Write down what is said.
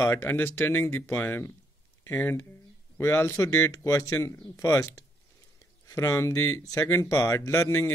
Understanding the poem, and we also did question first from the second part, learning.